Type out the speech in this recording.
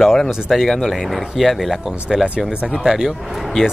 Ahora nos está llegando la energía de la constelación de Sagitario y es